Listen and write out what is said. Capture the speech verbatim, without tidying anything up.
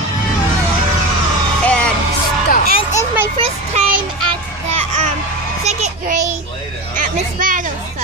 And stop. And it's my first time at the um, second grade at Miss Battle's.